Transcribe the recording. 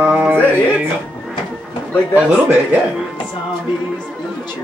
Is that it? Like a little bit, yeah. Zombies.